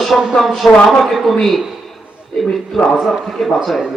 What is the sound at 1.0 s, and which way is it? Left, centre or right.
Speech, centre.